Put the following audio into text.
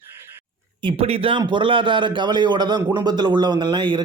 இப்படி தான் பொருளாதார கவலையோடு தான் குடும்பத்தில் உள்ளவங்கள்லாம்.